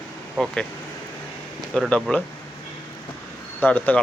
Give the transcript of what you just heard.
Okay, ഒരു double. അടുത്ത.